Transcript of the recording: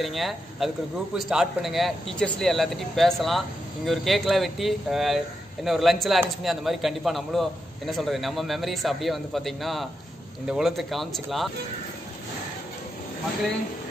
அதுக்கு ஒரு group start பண்ணுங்கள். டீச்சர்ஸ்லேயே எல்லாத்துட்டையும் பேசலாம். இங்கே ஒரு கேக்கெலாம் வெட்டி என்ன ஒரு லஞ்செல்லாம் அரேஞ்ச் பண்ணி அந்த மாதிரி கண்டிப்பாக நம்மளும் என்ன சொல்கிறது நம்ம மெமரிஸ் அப்படியே வந்து பார்த்திங்கன்னா இந்த உலகத்துக்கு காமிச்சிக்கலாம். மக்களே.